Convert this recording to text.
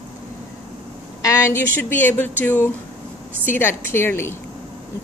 And you should be able to see that clearly.